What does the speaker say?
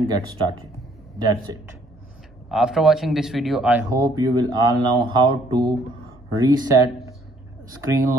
Get started. That's it. After watching this video, I hope you will all know how to reset screen.